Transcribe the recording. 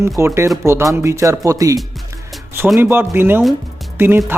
কোর্টের প্রধান বিচারপতি। শনিবার দিনেও তিনি।